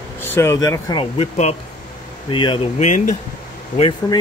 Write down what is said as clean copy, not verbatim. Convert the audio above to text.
So that'll kind of whip up the wind away from me.